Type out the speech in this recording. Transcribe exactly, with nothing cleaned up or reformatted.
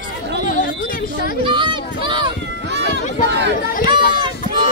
Im Stadion.